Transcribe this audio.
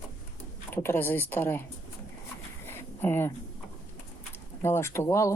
Тут резистори налаштувало.